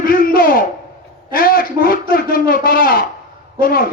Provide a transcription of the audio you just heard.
বৃন্দ এক মুহূর্তের জন্য তারা কোন।